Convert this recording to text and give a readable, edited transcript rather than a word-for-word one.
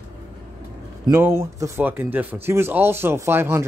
Know the fucking difference. He was also 500